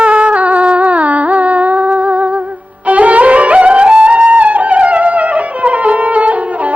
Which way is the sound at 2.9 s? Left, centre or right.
Right.